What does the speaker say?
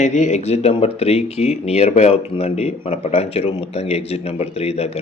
ఇది exit number 3కి near by అవుతుందండి. మన పటాన్చెరు ముత్తంగి ఎగ్జిట్ నెంబర్ 3 దగ్గర.